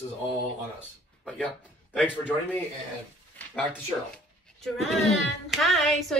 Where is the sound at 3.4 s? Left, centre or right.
Centre.